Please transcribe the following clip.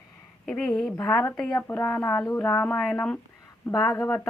ఇవి భారతీయ పురాణాలు, రామాయణం, భాగవతం.